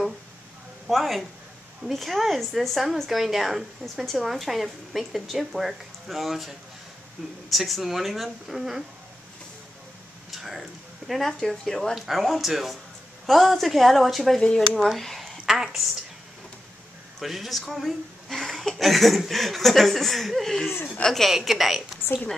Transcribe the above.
Why? Because the sun was going down. I spent too long trying to make the jib work. Oh, okay. 6 in the morning then? Mm-hmm. I'm tired. You don't have to if you don't want. I want to. Well, it's okay. I don't watch my video anymore. Axed. What did you just call me? This is... Okay, good night. Say good night.